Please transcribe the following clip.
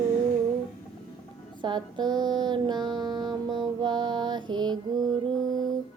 Satnam Waheguru.